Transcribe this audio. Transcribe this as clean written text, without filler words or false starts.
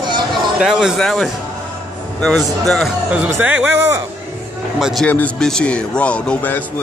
That was a mistake. Wait, wait, wait. I might jam this bitch in raw, no Vaseline.